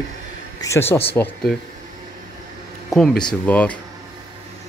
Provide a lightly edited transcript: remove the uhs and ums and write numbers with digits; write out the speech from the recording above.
Küçəsi asfaltdır. Kombisi var.